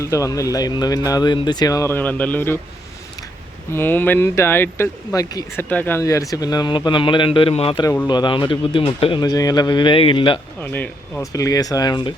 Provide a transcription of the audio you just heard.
വന്നില്ല. ഇന്ന് പിന്നെ അത് എന്ത് ചെയ്യണമെന്ന് പറഞ്ഞാൽ എന്തായാലും ഒരു മൂവ്മെന്റ് ആയിട്ട് ബാക്കി സെറ്റാക്കാമെന്ന് വിചാരിച്ചു. പിന്നെ നമ്മൾ രണ്ടുപേരും മാത്രമേ ഉള്ളൂ. അതാണൊരു ബുദ്ധിമുട്ട്. എന്ന് വെച്ച് കഴിഞ്ഞാൽ വിവേകില്ല, അവന് ഹോസ്പിറ്റൽ കേസായതുകൊണ്ട്.